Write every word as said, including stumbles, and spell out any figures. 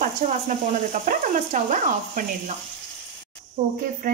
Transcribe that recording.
பச்சை வாசனை போனதுக்கப்புறம் நம்ம ஸ்டவ்வை ஆஃப் பண்ணிடலாம். Okay friends.